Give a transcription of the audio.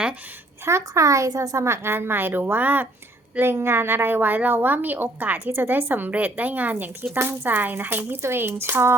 ถ้าใครจะสมัครงานใหม่หรือว่าเล็งงานอะไรไว้เราว่ามีโอกาสที่จะได้สำเร็จได้งานอย่างที่ตั้งใจนะคะอย่างที่ตัวเองชอบ